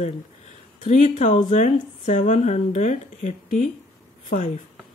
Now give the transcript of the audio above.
3785.